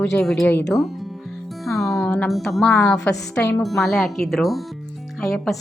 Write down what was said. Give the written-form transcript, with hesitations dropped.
ಪೂಜೆ ವಿಡಿಯೋ ಇದು. ನಮ್ಮ ತಮ್ಮ ಫಸ್ಟ್ ಟೈಮು ಮಾಲೆ ಹಾಕಿದ್ರು ಅಯ್ಯಪ್ಪ.